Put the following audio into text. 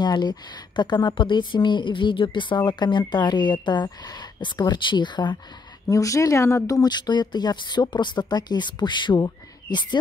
Как она под этими видео писала комментарии, эта скворчиха. Неужели она думает, что это я все просто так ей спущу? Естественно,